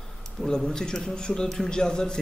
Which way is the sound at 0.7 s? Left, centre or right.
Centre.